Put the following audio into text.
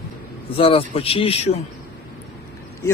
Зараз почищу. І